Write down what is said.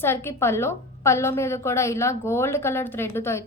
సరికి పల్లో మీద కూడా ఇలా గోల్డ్ కలర్ థ్రెడ్తో అయితే.